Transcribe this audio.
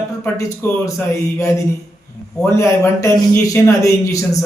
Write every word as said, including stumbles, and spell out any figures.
Doctor పట్టించుకోరు sir ఈ వ్యాధిని. Only one time injection, అదే ఇంజెక్షన్ సార్.